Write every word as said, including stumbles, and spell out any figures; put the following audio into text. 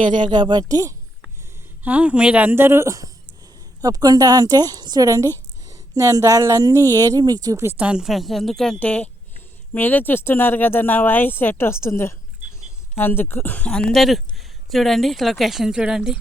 Area కాబట్టి మీరందరూ ఒప్పుకుంటా అంటే చూడండి, నేను రాళ్ళన్నీ ఏరి మీకు చూపిస్తాను ఫ్రెండ్స్. ఎందుకంటే మీరే చూస్తున్నారు కదా నా వాయిస్ ఎట్ వస్తుందో, అందుకు అందరూ చూడండి, లొకేషన్ చూడండి.